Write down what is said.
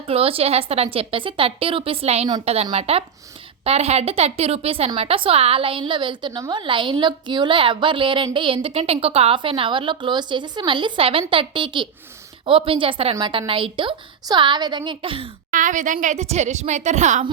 Close చేసేస్తారని చెప్పేసి 30 rupees line ఉంటుంది అనమాట. Per head 30 rupees అనమాట. సో ఆ లైన్లో వెళ్తున్నాము. లైన్లో క్యూలో ఎవ్వరు లేరండి, ఎందుకంటే ఇంకొక హాఫ్ అన్ అవర్లో క్లోజ్ చేసేసి మళ్ళీ 7:30కి ఓపెన్ చేస్తారనమాట నైట్. సో ఆ విధంగా అయితే చరిష్మా అయితే రామ్.